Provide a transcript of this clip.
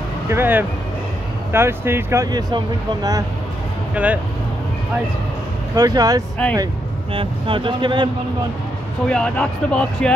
Give it him. That's he's got you something from there. Get it. Right. Close your eyes. Hey. Wait. Yeah. No, just give it him. Run, run. So yeah, that's the box, yeah.